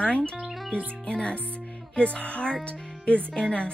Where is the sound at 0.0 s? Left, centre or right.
Left.